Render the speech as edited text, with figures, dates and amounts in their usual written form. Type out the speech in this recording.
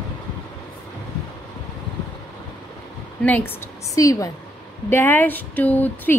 Next C1 dash 2 3.